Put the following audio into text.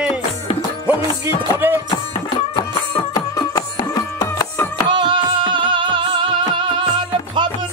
ভঙ্গি ধরে।